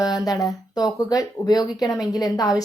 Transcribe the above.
എന്താണ് തോക്കുകൾ ഉപയോഗിക്കണമെങ്കിൽ എന്താവശ്യം?